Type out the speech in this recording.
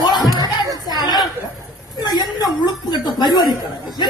എന്നെ ഉളുപ്പ് കെട്ട പരിപാടി.